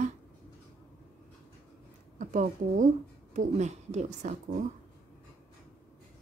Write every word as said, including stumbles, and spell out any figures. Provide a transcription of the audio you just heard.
အပေါ်ကိုပို့မယ်ဒီဥစ္စာကို။